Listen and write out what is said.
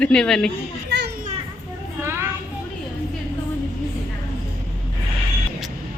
ಬನ್ನಿ.